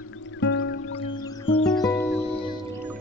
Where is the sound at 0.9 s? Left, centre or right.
Centre.